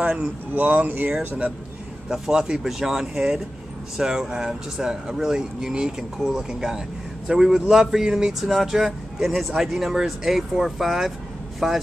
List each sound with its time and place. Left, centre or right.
0.6 s speech: right
2.0 s speech: centre